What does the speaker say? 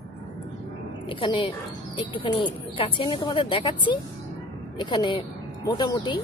এখানে একটুখানি কাছে এনে তোমাদের দেখাচ্ছি। এখানে মোটামুটি।